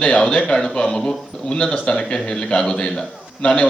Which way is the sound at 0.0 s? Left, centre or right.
Left.